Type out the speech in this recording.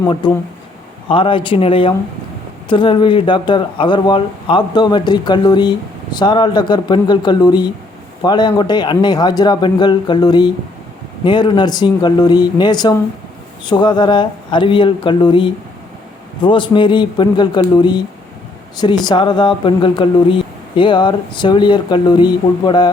மற்றும் ஆராய்ச்சி நிலையம், திருநெல்வேலி டாக்டர் அகர்வால் ஆப்டோமெட்ரிக் கல்லூரி, சாராள் டக்கர் பெண்கள் கல்லூரி, பாளையங்கோட்டை அன்னை ஹாஜிரா பெண்கள் கல்லூரி, நேரு நர்சிங் கல்லூரி, நேசம் சுகாதார அறிவியல் கல்லூரி, ரோஸ்மேரி பெண்கள் கல்லூரி, ஸ்ரீ சாரதா பெண்கள் கல்லூரி, ஏஆர் செவிலியர் கல்லூரி உள்பட.